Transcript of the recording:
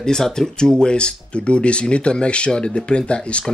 These are two ways to do this. You need to make sure that the printer is connected.